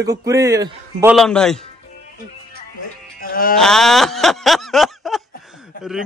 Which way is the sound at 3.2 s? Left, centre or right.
Left.